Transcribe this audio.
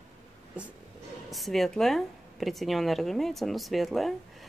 Светлая, притененная, разумеется, но светлая.